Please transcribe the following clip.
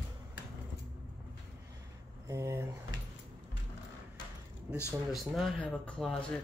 And this one does not have a closet.